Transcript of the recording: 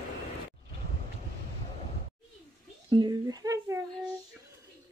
Nu hair.